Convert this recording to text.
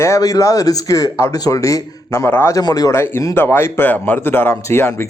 தேவையில்லாத ரிஸ்க்கு அப்படின்னு சொல்லி நம்ம ராஜமௌலியோட இந்த வாய்ப்பை மறுத்துட்டாராம் சியான்.